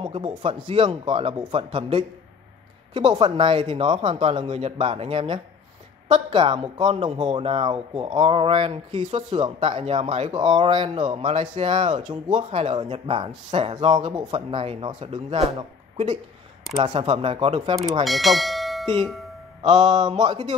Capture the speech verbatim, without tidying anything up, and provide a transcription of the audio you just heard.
Một cái bộ phận riêng gọi là bộ phận thẩm định. Cái bộ phận này thì nó hoàn toàn là người Nhật Bản anh em nhé. Tất cả một con đồng hồ nào của Orient khi xuất xưởng tại nhà máy của Orient ở Malaysia, ở Trung Quốc hay là ở Nhật Bản sẽ do cái bộ phận này nó sẽ đứng ra, nó quyết định là sản phẩm này có được phép lưu hành hay không. Thì uh, mọi cái tiêu